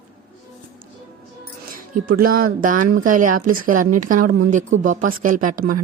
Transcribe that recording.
ఇప్పుడులో దానిమ్మకాయలు, యాపిల్స్కాయలు అన్నిటికన్నా కూడా ముందు ఎక్కువ బొప్పాసికాయలు పెట్టమంటున్నారు.